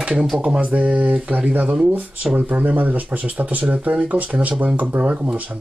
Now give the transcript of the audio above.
Que dé un poco más de claridad o luz sobre el problema de los presostatos electrónicos que no se pueden comprobar como los